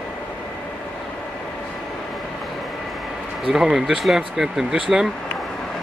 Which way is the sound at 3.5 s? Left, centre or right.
Centre.